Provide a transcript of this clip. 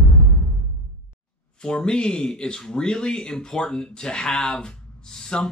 For me, it's really important to have something.